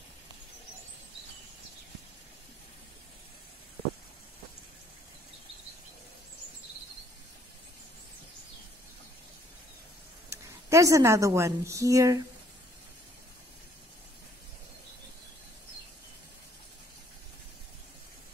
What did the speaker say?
There's another one here.